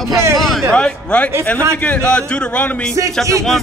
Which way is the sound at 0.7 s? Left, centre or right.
Centre.